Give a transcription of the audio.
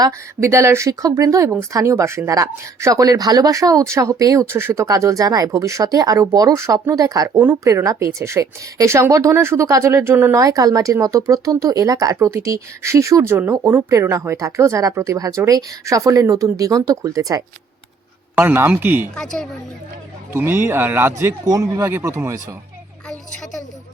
বিদ্যালয়ের শিক্ষকবৃন্দ এবং স্থানীয় বাসিন্দারা। সকলের ভালোবাসা ও উৎসাহ পেয়ে উচ্ছ্বসিত কাজল জানায়, ভবিষ্যতে আরও বড় স্বপ্ন দেখার অনুপ্রেরণা পেয়েছে সে। এই সংবর্ধনা শুধু কাজলের জন্য নয়, কালমাটির মতো প্রত্যন্ত এলাকার প্রতিটি শিশুর জন্য অনুপ্রেরণা হয়ে থাকলো, যারা প্রতিভার জোরে সাফল্যের নতুন দিগন্ত খুলতে চায়। তোমার নাম কি? কাজল বর্মন। তুমি রাজ্যে কোন বিভাগে প্রথম হয়েছো? আলু সাঁতার।